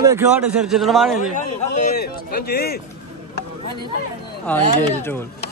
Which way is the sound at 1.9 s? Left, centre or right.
Left.